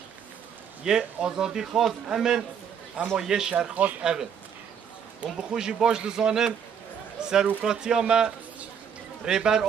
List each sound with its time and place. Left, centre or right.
0.8 s a man's voice: centre